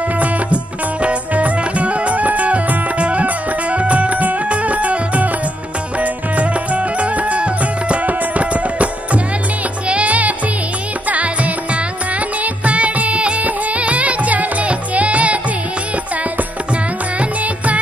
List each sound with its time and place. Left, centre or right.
1.0 s music: right
16.7 s music: right